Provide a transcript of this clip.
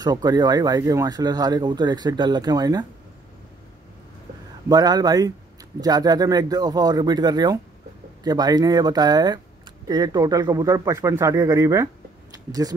शौक करिए भाई, भाई के माशाल्लाह सारे कबूतर एक से एक डाल रखे हैं भाई ने। बहरहाल भाई जाते जाते मैं एक दफ़ा और रिपीट कर रहा हूँ कि भाई ने ये बताया है कि ये टोटल कबूतर 55-60 के करीब है, जिसमें।